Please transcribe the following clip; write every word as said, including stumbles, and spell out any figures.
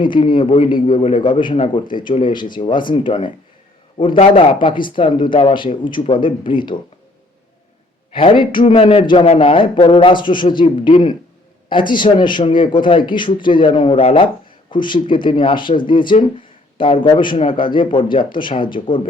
নিয়ে বই লিখবে বলে গবেষণা করতে চলে এসেছে ওয়াশিংটনে। ওর দাদা পাকিস্তান দূতাবাসে উঁচু পদে বৃত। হ্যারি ট্রুম্যানের জমানায় পররাষ্ট্র সচিব ডিন অ্যাচিসনের সঙ্গে কোথায় কী সূত্রে যেন ওর আলাপ। খুরশিদকে তিনি আশ্বাস দিয়েছেন তার গবেষণার কাজে পর্যাপ্ত সাহায্য করবে।